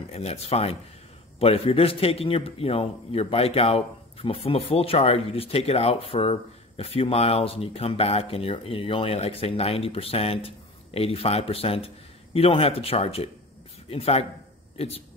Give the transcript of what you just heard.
and that's fine. But if you're just taking your bike out from a full charge, you just take it out for a few miles and you come back and you're only at, like, say, 90%, 85%, you don't have to charge it. In fact, it's